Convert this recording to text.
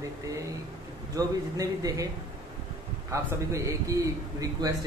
देखते हैं, जो भी जितने भी देखे, आप सभी को एक ही रिक्वेस्ट।